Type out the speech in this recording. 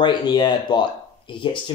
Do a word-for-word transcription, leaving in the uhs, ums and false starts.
Great in the air, but he gets too